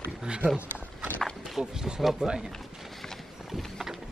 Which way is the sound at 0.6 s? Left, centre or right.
Right.